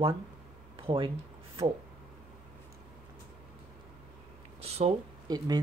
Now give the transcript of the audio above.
1.4. So it means